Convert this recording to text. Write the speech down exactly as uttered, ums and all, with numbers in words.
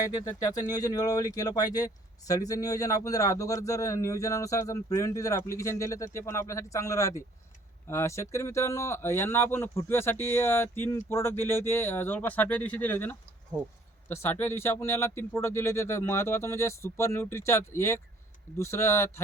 येते, तर त्याचं नियोजन वेळोवेळी केलं पाहिजे. सडीचं नियोजन आपण जर अगोदर जर नियोजनानुसार जर प्रिव्हेंटिव्ह जर ॲप्लिकेशन दिले तर ते पण आपल्यासाठी चांगलं राहते. अं, शेतकरी मित्रांनो, अं, यांना आपण फुटव्यासाठी अं, तीन प्रोडक्ट दिले होते. अं, जवळपास सातव्या दिवशी दिले होते ना? हो. तर सातव्या दिवशी आपण याला तीन प्रोडक्ट दिले होते. तर महत्त्वाचं म्हणजे सुपर न्यूट्रीचार्ज एक, दुसरं.